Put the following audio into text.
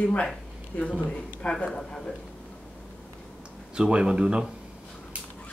Right? He also don't private lah, private. So what you want to do now?